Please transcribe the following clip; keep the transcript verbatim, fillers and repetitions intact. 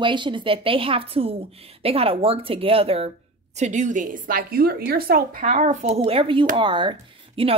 Is that they have to, they gotta work together to do this. Like you're, you're so powerful, whoever you are, you know.